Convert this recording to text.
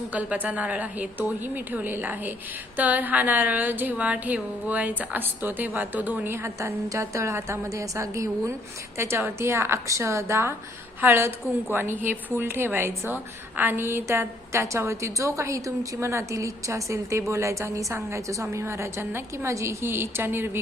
संकल्पाचा नारळ आहे तोही मी ठेवलेला आहे. तर हा नारळ जेव्हा ठेवायचा असतो तेव्हा तो दोन्ही हातांच्या तळहातामध्ये असा घेऊन त्याच्यावरती ह्या अक्षदा, हळद, कुंकू आणि हे फूल ठेवायचं आणि त्याच्यावरती जो काही तुमची मनातील इच्छा असेल ते बोलायचं आणि सांगायचं स्वामी महाराजांना की माझी ही इच्छा.